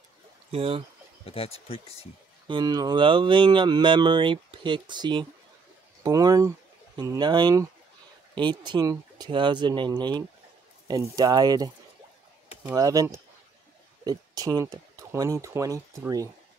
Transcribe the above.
Yeah. But that's Prixie. In loving memory, Pixie, born in 9/18/2008 and died 11th 15th, 2023.